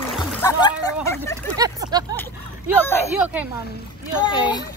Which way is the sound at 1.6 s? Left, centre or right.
Centre.